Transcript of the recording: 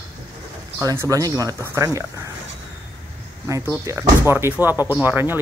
Kalau yang sebelahnya gimana tuh? Keren nggak? Nah itu TRD Sportivo apapun warnanya